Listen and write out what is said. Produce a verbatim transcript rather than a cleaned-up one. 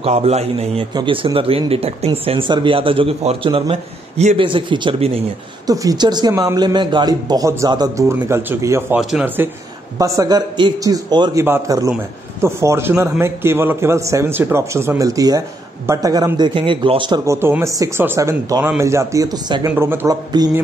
मुकाबला ही नहीं है, क्योंकि इसके अंदर rain detecting sensor भी आता है जो कि फॉर्च्यूनर में ये बेसिक फीचर भी नहीं है। तो फीचर्स के मामले में गाड़ी बहुत ज्यादा दूर निकल चुकी है फॉर्च्यूनर से। बस अगर एक चीज और की बात कर लूं मैं, तो फॉर्च्यूनर हमें केवल और केवल seven seater options में मिलती है, बट अगर हम देखेंगे ग्लॉस्टर को तो हमें सिक्स और सेवन दोनों मिल जाती है। तो सेकंड रो में थोड़ा प्रीमियम।